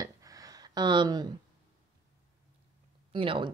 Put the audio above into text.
You know,